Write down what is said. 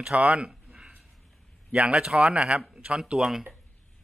ช้อน อย่างละช้อนนะครับ ช้อนตวง